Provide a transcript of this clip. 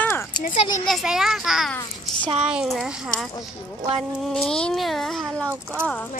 นัสลินเดซล่าค่ะ ใช่นะคะ วันนี้เนี่ยนะคะเราก็